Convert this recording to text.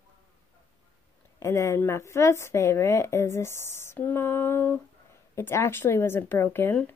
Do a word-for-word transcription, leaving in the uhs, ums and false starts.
And then my first favorite is a small, it actually wasn't broken.